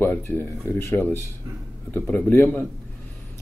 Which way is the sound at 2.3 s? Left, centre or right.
Left.